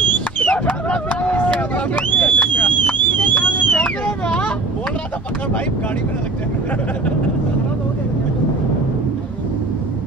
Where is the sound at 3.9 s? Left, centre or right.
Left.